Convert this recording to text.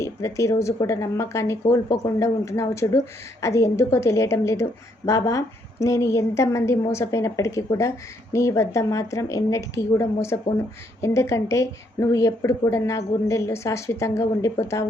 ప్రతిరోజు కూడా నమ్మకాన్ని కోల్పోకుండా ఉంటున్నావు చూడు, అది ఎందుకో తెలియటం లేదు. బాబా, నేను ఎంతమంది మోసపోయినప్పటికీ కూడా నీ వద్ద మాత్రం ఎన్నటికీ కూడా మోసపోను. ఎందుకంటే నువ్వు ఎప్పుడు కూడా నా గుండెల్లో శాశ్వతంగా ఉండిపోతావు.